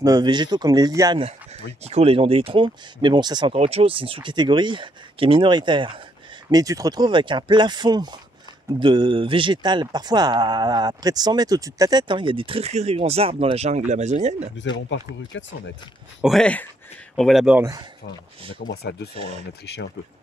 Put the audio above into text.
Végétaux comme les lianes qui courent les longs des troncs. Mais bon, ça c'est encore autre chose, c'est une sous-catégorie qui est minoritaire. Mais tu te retrouves avec un plafond de végétal, parfois à près de 100 mètres au-dessus de ta tête, hein. Il y a des très très, très grands arbres dans la jungle amazonienne. Nous avons parcouru 400 mètres. Ouais, on voit la borne. Enfin, on a commencé à 200, on a triché un peu.